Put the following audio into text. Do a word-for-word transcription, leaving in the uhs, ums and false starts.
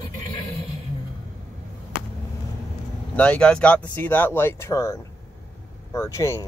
Now you guys got to see that light turn. Or change.